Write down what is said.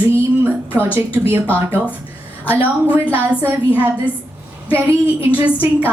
Dream project to be a part of. Along with Lal sir, we have this very interesting